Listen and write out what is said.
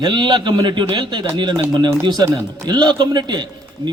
ಎಲ್ಲ ಕಮ್ಯುನಿಟಿಯವರು ಹೇಳ್ತಾ ಇದ್ದೆ ಅನಿಲ ನಂಗೆ ಮೊನ್ನೆ ಒಂದು ದಿವಸ ನಾನು, ಎಲ್ಲ ಕಮ್ಯುನಿಟಿ.